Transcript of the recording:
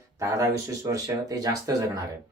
10-10, 20-20 वर्ष ते जास्त जगणार आहेत.